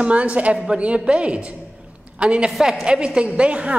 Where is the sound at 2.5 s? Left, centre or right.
Centre.